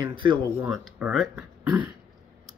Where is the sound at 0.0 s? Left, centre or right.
Right.